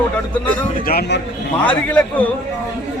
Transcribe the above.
ఒకటి అడుగుతున్నాను, మాదిగలకు.